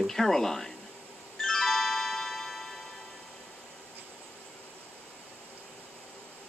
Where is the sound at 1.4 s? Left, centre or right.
Centre.